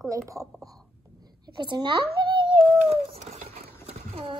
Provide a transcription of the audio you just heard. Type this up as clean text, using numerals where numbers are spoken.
Purple. Okay, so now I'm gonna use.